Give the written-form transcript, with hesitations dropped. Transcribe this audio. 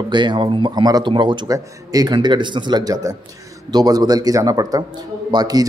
गए, हमारा तुमरा हो चुका है, 1 घंटे का डिस्टेंस लग जाता है, 2 बस बदल के जाना पड़ता है। बाकी।